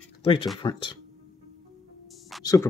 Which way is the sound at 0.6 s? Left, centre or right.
Centre.